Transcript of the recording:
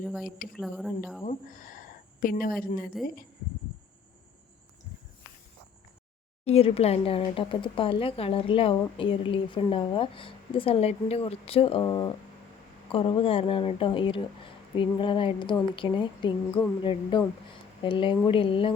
ഒരു white flower ഉണ്ടാവും. പിന്നെ വരുന്നത് ഈ ഒരു പ്ലാന്റ് ആണ് കേട്ടോ. അപ്പോൾ ഇത് പല കളറിലാവും ഈ ഒരു ലീഫ് ഉണ്ടാവുക. ഇത് സൺലൈറ്റിന്റെ കുറച്ച് കുറവ് കാരണമാണ് കേട്ടോ ഈ ഒരു ഗ്രീൻ കളറായിട്ട് തോന്നിക്കണേ. പിങ്കും റെഡും എല്ലാം കൂടി.